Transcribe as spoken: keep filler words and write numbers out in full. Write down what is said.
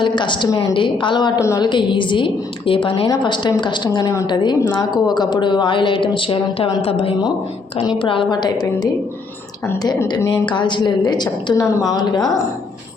వాళ్ళకి కష్టమే అండి, అలవాటు ఉన్న వాళ్ళకి ఈజీ. ఏ పనైనా ఫస్ట్ టైం కష్టంగానే ఉంటుంది. నాకు ఒకప్పుడు ఆయిల్ ఐటమ్స్ చేయాలంటే అవంతా భయము, కానీ ఇప్పుడు అలవాటు అయిపోయింది. అంతే. అంటే నేను కాల్చలేదు, చెప్తున్నాను మామూలుగా.